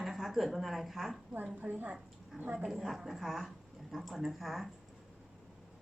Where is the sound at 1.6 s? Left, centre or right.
Right.